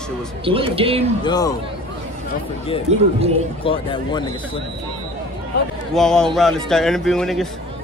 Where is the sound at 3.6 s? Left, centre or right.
Centre.